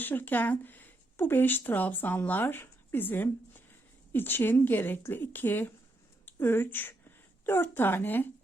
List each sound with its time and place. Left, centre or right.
0.0 s speech: left